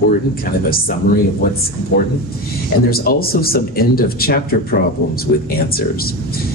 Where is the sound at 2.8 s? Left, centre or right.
Left.